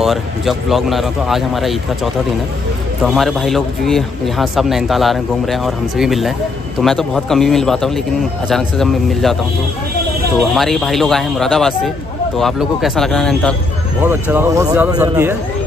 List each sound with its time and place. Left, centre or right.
0.0 s a man's voice: centre
3.0 s a man's voice: centre
10.5 s a man's voice: centre